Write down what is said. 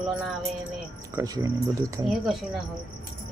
ના આવે એને. કશું નહીં, બધું થાય. એ કશું ના હોય.